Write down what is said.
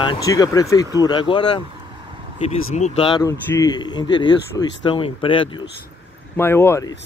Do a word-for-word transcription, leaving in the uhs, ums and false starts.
A antiga prefeitura. Agora eles mudaram de endereço, estão em prédios maiores.